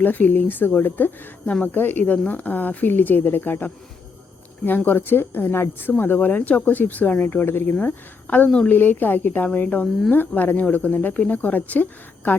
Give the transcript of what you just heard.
Fillings കൊടുത്ത് നമുക്ക് ഇതൊന്ന് ഫില്ല് ചെയ്തെടുക്കാം കേട്ടോ. ഞാൻ കുറച്ച് നട്ട്സും അതുപോലെ തന്നെ ചോക്കോ ചിപ്സുമാണ് ഇട്ട് കൊടുത്തിരിക്കുന്നത്. അതൊന്ന് ഉള്ളിലേക്ക് ആക്കിയിട്ടാൻ വേണ്ടിയിട്ട് ഒന്ന് വരഞ്ഞു കൊടുക്കുന്നുണ്ട്. പിന്നെ കുറച്ച്